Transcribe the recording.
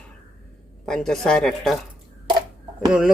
പഞ്ചസാര ഇട്ടോ. നുള്ളു.